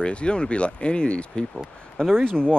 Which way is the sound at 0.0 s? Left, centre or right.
Left.